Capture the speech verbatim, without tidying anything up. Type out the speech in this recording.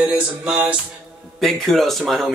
It is a must. Big kudos to my homie.